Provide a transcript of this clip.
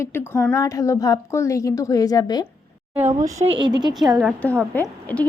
একটু ঘন আঠালো ভাব করলেই কিন্তু হয়ে যাবে। তাই অবশ্যই এইদিকে খেয়াল রাখতে হবে। এটি।